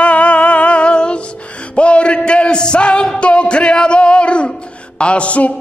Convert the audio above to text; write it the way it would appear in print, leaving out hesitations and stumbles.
Porque el Santo Creador a su